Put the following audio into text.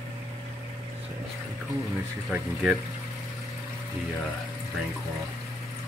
So that's pretty cool. Let me see if I can get the brain coral.